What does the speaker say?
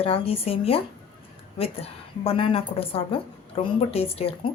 ராகி சேமியா with banana கூட சாப்பிட ரொம்ப டேஸ்டியாக இருக்கும்.